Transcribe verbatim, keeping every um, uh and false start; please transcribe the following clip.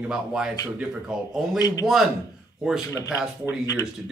About why it's so difficult. Only one horse in the past forty years to